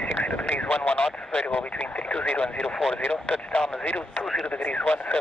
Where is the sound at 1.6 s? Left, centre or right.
Left.